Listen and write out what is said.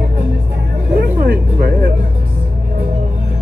This ain't bad.